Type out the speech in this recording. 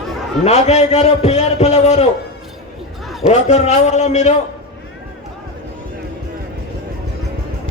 నాగయ్య గారు పిఆర్పల్లి వారు ఒకరు రావాలా మీరు?